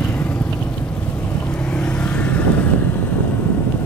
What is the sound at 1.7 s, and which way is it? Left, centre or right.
Vehicle, centre.